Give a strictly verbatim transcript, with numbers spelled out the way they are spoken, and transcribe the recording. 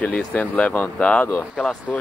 Ali sendo levantado, ó. Aquelas torres.